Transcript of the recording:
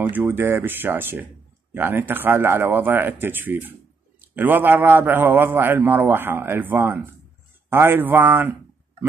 موجودة بالشاشة، يعني انت خالي على وضع التجفيف. الوضع الرابع هو وضع المروحة، ال fan. هاي ال fan.